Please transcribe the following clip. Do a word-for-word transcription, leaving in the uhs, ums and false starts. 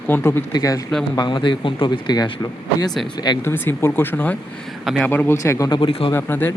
কোন টপিক থেকে আসলো এবং বাংলা থেকে কোন টপিক থেকে আসলো, ঠিক আছে? সো একদমই সিম্পল কোশ্চেন হয়। আমি আবারও বলছি, এক ঘন্টা পরীক্ষা হবে আপনাদের।